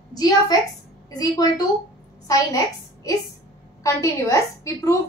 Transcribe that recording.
G of x is equal to sin x is continuous. We proved.